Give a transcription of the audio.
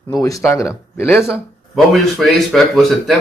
no Instagram, beleza? Bom, vídeo foi esse, espero que você tenha